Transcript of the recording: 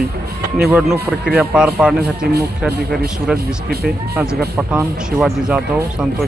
निवडणूक प्रक्रिया पार पाडण्यासाठी मुख्य अधिकारी सूरज बिस्किटे, अजगर पठाण, शिवाजी जाधव, संतोष.